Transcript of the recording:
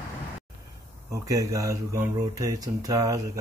Okay guys, we're gonna rotate some tires. I